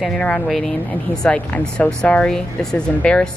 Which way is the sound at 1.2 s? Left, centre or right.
Centre.